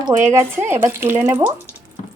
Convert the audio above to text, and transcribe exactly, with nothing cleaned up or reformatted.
হয়ে গেছে, এবার তুলে নেব।